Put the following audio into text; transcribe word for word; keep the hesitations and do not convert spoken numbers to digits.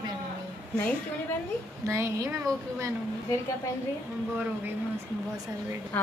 पहनूंगी। नहीं, क्यों नहीं पहन रही? नहीं, मैं वो क्यों पहनूंगी? फिर क्या पहन रही है? मैं बोर हो गई, मैं उसमें बहुत सारे वीडियो।